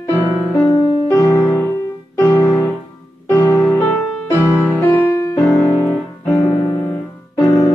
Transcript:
(no speech)